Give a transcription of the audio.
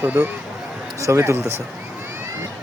শুধু ছবি তুলতেছে।